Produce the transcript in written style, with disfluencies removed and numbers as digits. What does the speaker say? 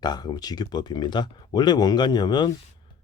그럼 직유법입니다. 원래 원간염은